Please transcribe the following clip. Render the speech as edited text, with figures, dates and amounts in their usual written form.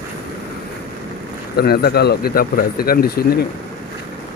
Ternyata kalau kita perhatikan di sini.